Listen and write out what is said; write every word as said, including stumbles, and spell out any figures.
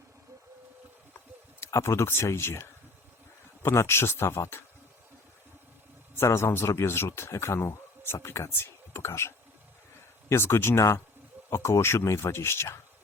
A produkcja idzie. Ponad trzysta watów. Zaraz Wam zrobię zrzut ekranu z aplikacji i pokażę. Jest godzina około siódmej dwadzieścia.